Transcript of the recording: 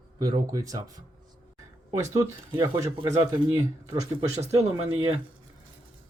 Поліровкою Цапф. Ось тут я хочу показати, мені трошки пощастило, у мене є.